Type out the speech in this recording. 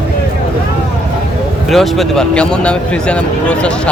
বৃহস্পতিবার। কেমন দামে ফ্রিজিয়ান এবং ক্রোসের?